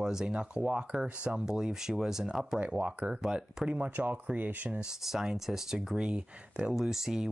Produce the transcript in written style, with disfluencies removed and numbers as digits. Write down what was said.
Was a knucklewalker. Some believe she was an upright walker, but pretty much all creationist scientists agree that Lucy